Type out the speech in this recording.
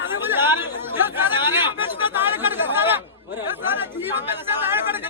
ജീവൻ വെച്ചിട്ടാ താഴെ കിടക്കുന്നത്.